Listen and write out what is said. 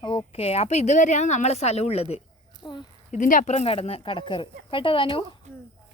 Okay, അപ്പൊ ഇതുവരെയാണ് നമ്മളെ സ്ഥലം ഉള്ളത്. ഇതിന്റെ അപ്പുറം കടക്കറ് കേട്ടോ താനു.